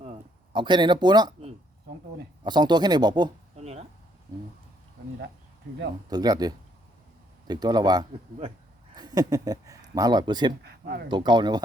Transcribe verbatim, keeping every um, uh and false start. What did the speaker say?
เอาแค่นี้นะปูเนาะ อืม สองตัวนี่ เอาสองตัวแค่นี้บอกปู ตัวนี้ละ ตัวนี้ละถึงแล้ว ถึงแล้วดิถึงตัวละว่า มาร้อยเปอร์เซ็นต์ มาเลย ตัวเก่าเนี่ยว่า